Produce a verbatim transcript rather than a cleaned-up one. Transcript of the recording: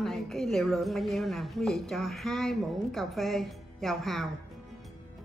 Này cái liều lượng bao nhiêu nào? Quý vị cho hai muỗng cà phê dầu hào.